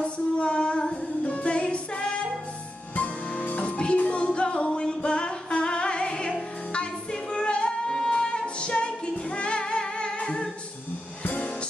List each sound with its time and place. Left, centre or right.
0.0 s female singing: left
1.2 s music: left
3.3 s music: left
11.2 s music: left